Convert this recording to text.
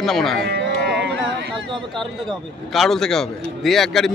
না মনে হয় কারোল থেকে হবে। দিয়ে এক গাড়ি।